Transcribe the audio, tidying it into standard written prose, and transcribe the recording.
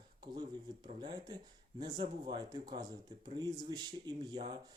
Коли ви відправляєте, не забувайте вказувати прізвище, ім'я.